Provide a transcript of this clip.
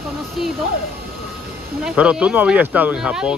Conocido. Pero tú no habías estado en Japón.